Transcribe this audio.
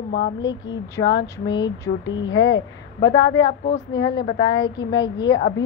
मामले की जांच में जुटी है। बता दें आपको, स्नेहल ने बताया है कि मैं ये अभी।